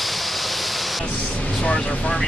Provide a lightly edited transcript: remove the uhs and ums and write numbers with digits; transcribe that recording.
As far as our farming.